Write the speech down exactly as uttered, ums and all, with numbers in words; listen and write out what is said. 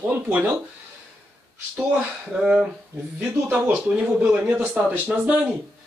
Он понял, что э, ввиду того, что у него было недостаточно знаний,